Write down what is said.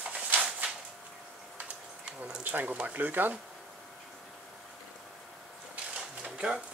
Try and untangle my glue gun. There we go.